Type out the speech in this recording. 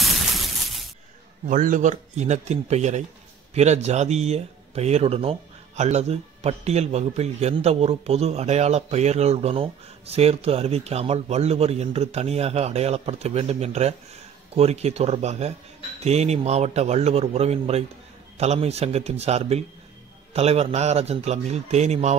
வள்ளுவர் இனத்தின் பெயரை பிற ஜாதிய பெயருடனோ அல்லது பட்டியல் வகுப்பில் எந்த ஒரு பொது அடையாள பெயர்களுடனோ சேர்த்து அறிவிக்காமல் வள்ளுவர் என்று தனியாக அடையாளப்படுத்த வேண்டும் என்ற கோரிக்கை தொடர்பாக தேனி மாவட்ட வள்ளுவர் உறவின்முறை தலைமை சங்கத்தின் சார்பில் தலைவர் நாகராஜன் தலைமையில் தேனி மாவட்ட.